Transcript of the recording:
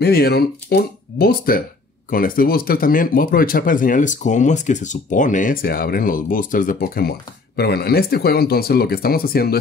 Me dieron un booster. Con este booster también voy a aprovechar para enseñarles cómo es que se supone se abren los boosters de Pokémon. Pero bueno, en este juego entonces lo que estamos haciendo